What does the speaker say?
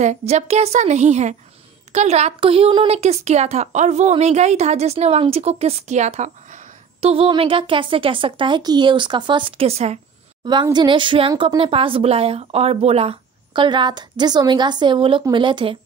है, जबकि ऐसा नहीं है। कल रात को ही उन्होंने किस किया था और वो ओमेगा ही था जिसने वांगजी को किस किया था, तो वो ओमेगा कैसे कह सकता है कि ये उसका फर्स्ट किस है। वांगजी ने श्रेयांग को अपने पास बुलाया और बोला, कल रात जिस ओमेगा से वो लोग मिले थे।